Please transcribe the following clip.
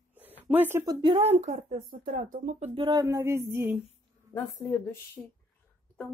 Мы если подбираем карты с утра, то мы подбираем на весь день, на следующий. Потому